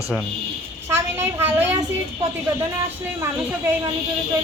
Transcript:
আছেন? স্বামী নাই, ভালোই আছি। প্রতিবেদনে আসলে মানুষও বেইমানি করে চলে।